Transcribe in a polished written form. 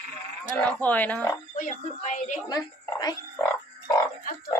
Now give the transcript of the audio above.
นั่นน้องพลอยนะคะ ก็อย่าขึ้นไปเด้ มาไป เอาตัว